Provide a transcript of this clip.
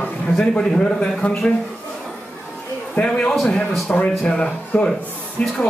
Has anybody heard of that country? There we also have a storyteller. Good. He's called